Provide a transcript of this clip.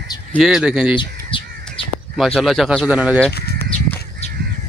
ये देखें जी, माशाल्लाह अच्छा खासा दाना लगा है।